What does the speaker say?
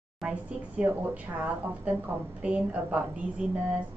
My 6-year-old child often complain about dizziness.